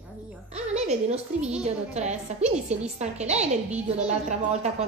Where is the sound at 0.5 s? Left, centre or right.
Right.